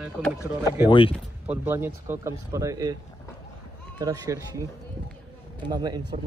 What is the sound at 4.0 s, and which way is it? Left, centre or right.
Speech, centre.